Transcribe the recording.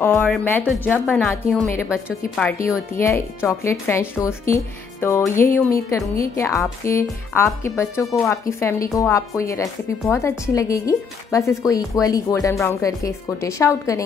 और मैं तो जब बनाती हूँ, मेरे बच्चों की पार्टी होती है chocolate French toast की, तो यही उम्मीद करूँगी कि आपके बच्चों को, आपकी फैमिली को, आपको ये रेसिपी बहुत अच्छी लगेगी। बस इसको equally golden brown करके इसको डिश आउट करेंगे।